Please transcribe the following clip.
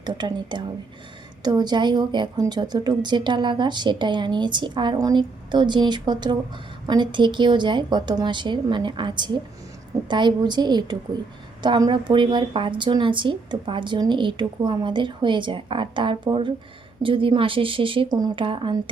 এতটা নিতে হবে। তো যাই হোক, এখন যতটুক যেটা লাগার সেটাই আনিয়েছি। আর অনেক তো জিনিসপত্র মানে থেকেও যায় গত মাসের মানে আছে, তাই বুঝে এইটুকুই। তো আমরা পরিবার পাঁচজন আছি, তো পাঁচজনে এইটুকু আমাদের হয়ে যায়। আর তারপর যদি মাসের শেষে কোনোটা আনতে।